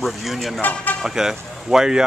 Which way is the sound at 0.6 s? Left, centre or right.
Left.